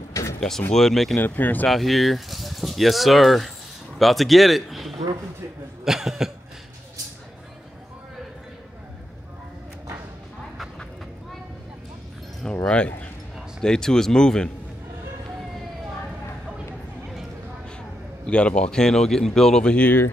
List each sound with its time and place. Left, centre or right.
0.1 s a sound: left
0.4 s speech: centre
1.1 s speech: left
1.7 s a man's voice: centre
5.9 s cough: centre
12.6 s speech: centre
18.2 s speech: centre